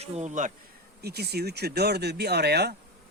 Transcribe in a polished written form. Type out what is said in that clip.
Oğullar. İkisi, üçü, dördü bir araya.